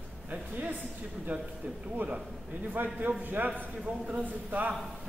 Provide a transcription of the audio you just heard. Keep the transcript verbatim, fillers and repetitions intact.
É que esse tipo de arquitetura, ele vai ter objetos que vão transitar.